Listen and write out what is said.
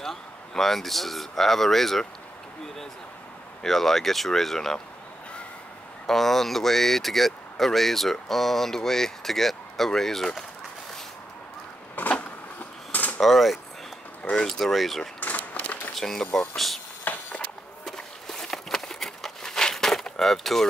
ما عندي scissors. I have a razor. Give me a razor. يلا, I get you razor now. On the way to get a razor. On the way to get a razor. All right, where's the razor? It's in the box. I have two.